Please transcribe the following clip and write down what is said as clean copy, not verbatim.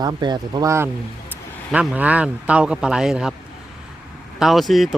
38เพราะว่า น้ำหานเต่ากับปลาไหลนะครับ เต่า4 ตัว